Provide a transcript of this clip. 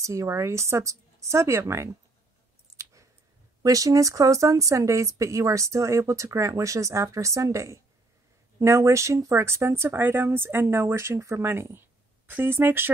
You are a subby of mine. Wishing is closed on Sundays, but you are still able to grant wishes after Sunday. No wishing for expensive items and no wishing for money. Please make sure